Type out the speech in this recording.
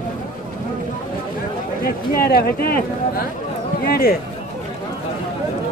কি রে?